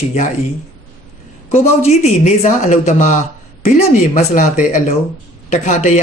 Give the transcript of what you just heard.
ရ၏။ကိုပေါက်ကြီးသည်နေစားအလုပ်သမားဘိလပ်မြေမဆလာတဲ့အလုပ်တခါတရ